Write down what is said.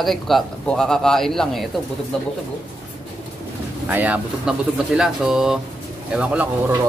Kakakain lang eh. Ito, busog na busog oh. Ayan, busog na busog na sila. So, ewan ko lang kung.